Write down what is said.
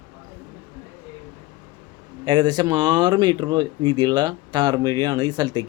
ഏകദേശം 6 മീറ്റർ വീതിയുള്ള ടാർ വഴിയാണ് ഈ സ്ഥലത്തേക്ക്.